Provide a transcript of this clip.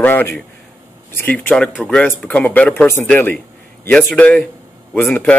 Around you. Just keep trying to progress, become a better person daily. Yesterday was in the past.